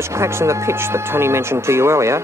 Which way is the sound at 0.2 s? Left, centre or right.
Right.